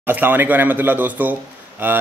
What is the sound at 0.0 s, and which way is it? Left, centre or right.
A man's voice, right.